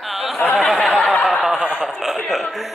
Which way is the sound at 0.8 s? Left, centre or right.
Centre.